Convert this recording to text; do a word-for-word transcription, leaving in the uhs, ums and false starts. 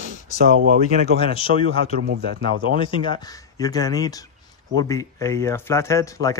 So uh, we're gonna go ahead and show you how to remove that. Now, the only thing I, you're gonna need will be a uh, flathead, like.